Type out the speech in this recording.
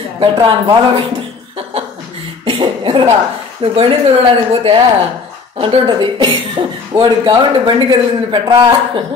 పెట్టరా అని బాధ పెట్ట. ఎవరా నువ్వు బండి తోడడానికి పోతే అంటుంటది, వాడికి కాబట్టి బండి కదిలింది పెట్టరా.